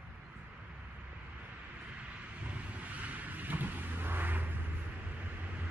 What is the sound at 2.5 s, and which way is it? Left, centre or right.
Vehicle, right.